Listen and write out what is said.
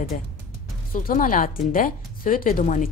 Sultan Alaaddin de Söğüt ve Duman.